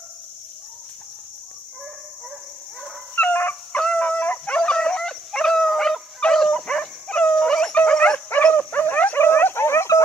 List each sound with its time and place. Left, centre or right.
3.2 s dog: left
3.7 s dog: centre
9.2 s dog: left